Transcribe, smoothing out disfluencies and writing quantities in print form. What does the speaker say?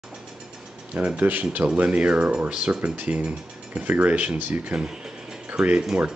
In addition to linear or serpentine configurations, you can create more